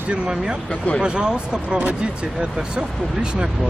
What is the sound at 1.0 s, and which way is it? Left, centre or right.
Speech, centre.